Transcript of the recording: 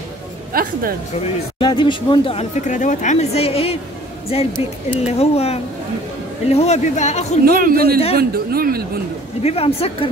أخضر. لا دي مش بندق على فكرة، دوت عامل زي إيه؟ زي البيك اللي هو بيبقى اخو نوع من البندق ده. البندق، نوع من البندق. اللي بيبقى مسكر.